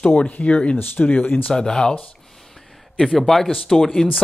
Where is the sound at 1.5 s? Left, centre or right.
Centre.